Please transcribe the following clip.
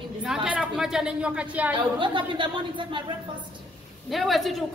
Nakeera ku makya ne nnywa kacyayi. I would wake up in the morning, take my breakfast. Naye we situuka.